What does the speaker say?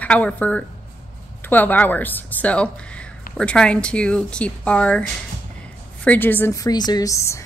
power for 12 hours. So we're trying to keep our fridges and freezers.